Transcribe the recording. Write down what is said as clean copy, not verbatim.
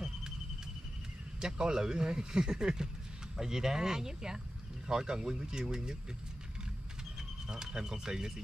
Chắc có lử hết. Bài gì đấy? Ai nhất vậy? Khỏi cần Quyên cứ chia Quyên nhất đi. Đó, thêm con xì nữa xì.